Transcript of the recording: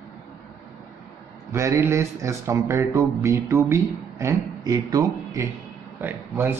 Very less as compared to B to B and A to A, right? Once.